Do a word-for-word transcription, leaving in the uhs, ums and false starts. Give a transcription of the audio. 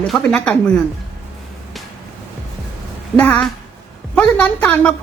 หรือเขาเป็นนักการเมือง นะคะ เพราะฉะนั้นการมา